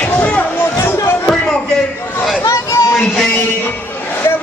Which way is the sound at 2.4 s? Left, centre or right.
Left.